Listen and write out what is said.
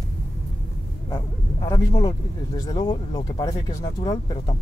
Ahora mismo, desde luego, lo que parece que es natural, pero tampoco.